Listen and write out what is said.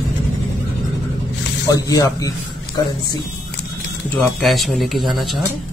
और ये आपकी करेंसी जो आप कैश में लेके जाना चाह रहे हैं।